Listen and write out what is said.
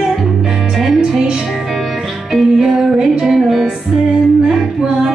Temptation, the original sin that one.